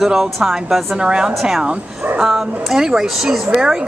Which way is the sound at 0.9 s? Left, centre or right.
Centre.